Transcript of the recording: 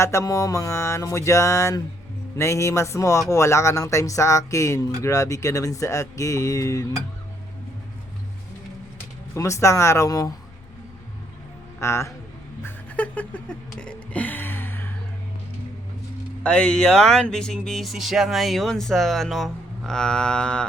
Mo, mga ano mo dyan. Nahihimas mo ako, wala ka ng time sa akin. Grabe ka naman sa akin. Kumusta ang araw mo? Ah? Ayan, busy-busy siya ngayon sa ano,